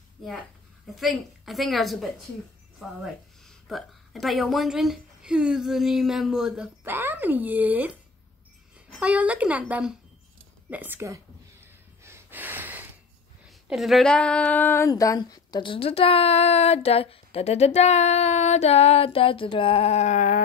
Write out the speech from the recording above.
Yeah, I think I was a bit too far away. But I bet you're wondering who the new member of the family is. While you're looking at them. Let's go. Da da da da da da da da da da da da da da da da.